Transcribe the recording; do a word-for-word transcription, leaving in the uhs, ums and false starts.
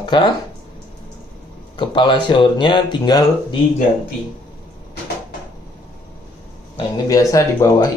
Maka kepala showernya tinggal diganti. Nah, ini biasa di bawah.